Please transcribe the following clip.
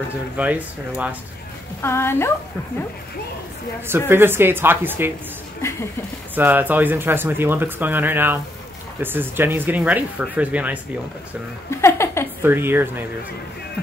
Words of advice or last? No. So figure skates, hockey skates. It's always interesting with the Olympics going on right now. This is Jenny's getting ready for Frisbee on Ice at the Olympics in 30 years maybe or something.